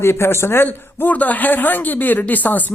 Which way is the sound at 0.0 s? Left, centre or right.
Left.